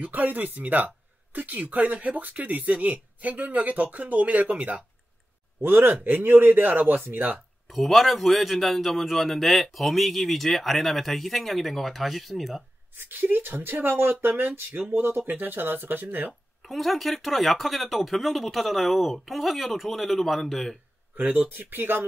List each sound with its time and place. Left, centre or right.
0.0 s speech: right
5.6 s speech: right
7.6 s a man's voice: centre
12.9 s speech: right
16.6 s a man's voice: centre
21.5 s speech: right